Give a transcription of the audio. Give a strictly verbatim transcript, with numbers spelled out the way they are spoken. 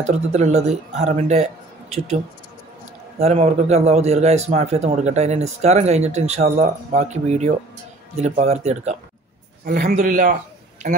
നേതൃത്വത്തിലുള്ളത് ഹറമിന്റെ ചുറ്റും. എന്നാലും അവർക്കൊക്കെ അള്ളാഹു ദീർഘായുസ്സും ആഫിയത്തും കൊടുക്കട്ടെ. അതിന്റെ നിസ്കാരം കഴിഞ്ഞിട്ട് ഇൻഷാ അള്ളാഹ് ബാക്കി വീഡിയോ ഇതിൽ പകർത്തിയെടുക്കാം. അൽഹംദുലില്ലാ. അങ്ങനെ.